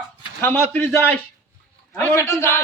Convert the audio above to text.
খামাত্রি যাস। আমার।